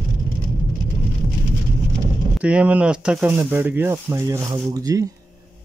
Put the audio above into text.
तो ये मैं नाश्ता करने बैठ गया अपना, ये रहा बुगजी।